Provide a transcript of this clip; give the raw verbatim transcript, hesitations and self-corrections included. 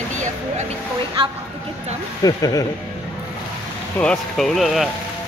Be a fool a bit going up to get jump. Oh, that's cool, look at that.